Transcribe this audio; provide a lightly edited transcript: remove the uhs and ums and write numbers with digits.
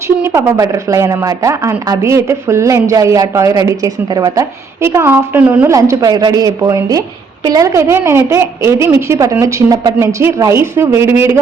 చిన్ని పాప బటర్ఫ్లై అనమాట. అండ్ అభి అయితే ఫుల్ ఎంజాయ్ ఆ టాయ్ రెడీ చేసిన తర్వాత. ఇక afternoon lunch ready అయిపోయింది. పిల్లలకైతే నేనైతే ఏది మిక్సీ పట్టను చిన్నప్పటి నుంచి. రైస్ వేడివేడిగా.